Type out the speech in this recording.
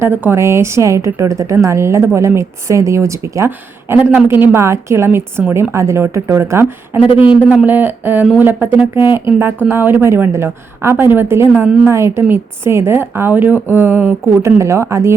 അത് കുറേശ്ശെയായിട്ട് ഇട്ട് കൊടുത്തിട്ട് നല്ലതുപോലെ മിക്സ് ചെയ്ത് യോജിപ്പിക്കുക. എന്നിട്ട് നമുക്കിനി ബാക്കിയുള്ള മിക്സും കൂടിയും അതിലോട്ട് ഇട്ട് കൊടുക്കാം. എന്നിട്ട് വീണ്ടും നമ്മൾ നൂലപ്പത്തിനൊക്കെ ഉണ്ടാക്കുന്ന ആ ഒരു പരുവുണ്ടല്ലോ, ആ പരുവത്തിൽ നന്നായിട്ട് മിക്സ് ചെയ്ത് ആ ഒരു കൂട്ടുണ്ടല്ലോ അത് ഈ